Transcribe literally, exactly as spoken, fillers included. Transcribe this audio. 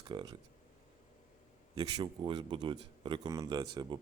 Скаже. Якщо в когось будуть рекомендації або